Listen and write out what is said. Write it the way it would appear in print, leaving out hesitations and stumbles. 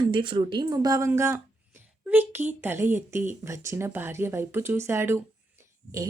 అంది ఫ్రూటీ ముభావంగా. విక్కీ తల ఎత్తి వచ్చిన భార్య వైపు చూశాడు. ఏ